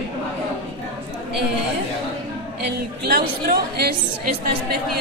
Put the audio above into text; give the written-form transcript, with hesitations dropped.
El claustro es esta especie.